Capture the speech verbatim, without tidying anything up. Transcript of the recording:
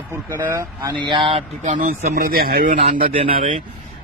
आणि या ठिकाणून समृद्धी हायवे अंदाज देणार आहे.